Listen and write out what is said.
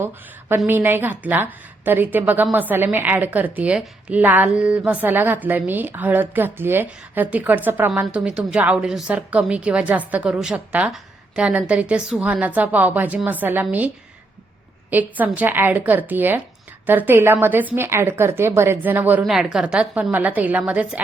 पण मी नाही घातला. तर इथे बघा, मसाले मी ॲड करते. लाल मसाला घातलाय मी, हळद घातली आहे. तर तिखटचं प्रमाण तुम्ही तुमच्या आवडीनुसार कमी किंवा जास्त करू शकता. त्यानंतर इथे सुहानाचा पावभाजी मसाला मी 1 चमचा ॲड करते. तर तेलामध्येच मी ॲड करते. बरेच जण वरून ॲड करतात, पण मला तेलामध्येच.